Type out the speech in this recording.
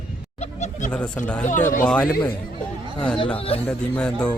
നല്ല രസമുണ്ട്. അതിന്റെ വാലുമേ അല്ല, അതിന്റെ അതിമ എന്തോ.